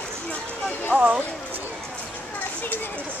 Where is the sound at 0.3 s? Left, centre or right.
Left.